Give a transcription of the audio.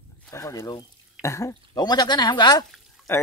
Không có gì luôn. Đủ mà sao cái này không gỡ?